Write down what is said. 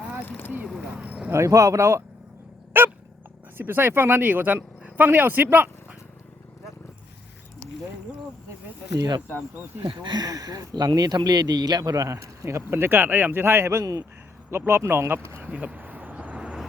14 พุ่นล่ะ เอาอีพ่อเพิ่นเอา อึ๊บ สิไปใส่ฝั่งนั้นอีกว่าซั่นฝั่งนี้เอา10เนาะ นี่ครับ สามตัวสี่ตัวสองตัว หลังนี้ทำเลดีอีกแล้วเพิ่นว่านี่ครับบรรยากาศไอ้ยำสิไทยให้เบิ่ง รอบๆหนองครับนี่ครับ